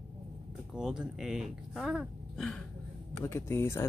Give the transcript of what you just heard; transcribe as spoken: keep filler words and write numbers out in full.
The golden egg. Ah. Look at these. I